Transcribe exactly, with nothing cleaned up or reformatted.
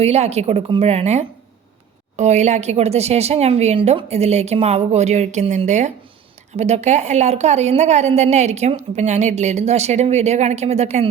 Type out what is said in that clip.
ഓയിലാക്കി കൊടുക്കുമ്പോഴാണ്. ഓയിലാക്കി കൊടുത്ത ശേഷം ഞാൻ വീണ്ടും ഇതിലേക്ക് മാവ് കോരി ഒഴിക്കുന്നുണ്ട്. അപ്പോൾ ഇതൊക്കെ എല്ലാവർക്കും അറിയുന്ന കാര്യം തന്നെ ആയിരിക്കും. അപ്പോൾ ഞാൻ ഇഡ്ഡലിയുടെയും ദോശയുടെയും വീഡിയോ കാണിക്കുമ്പോൾ ഇതൊക്കെ.